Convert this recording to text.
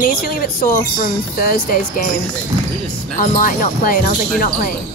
Knee's feeling a bit sore from Thursday's game. I might not play. And I was like, you're not playing.